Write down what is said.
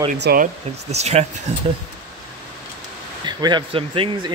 Inside, it's the strap. We have some things.